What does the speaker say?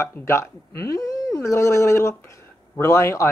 Relying on